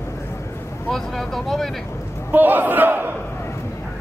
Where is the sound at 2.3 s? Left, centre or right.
Right.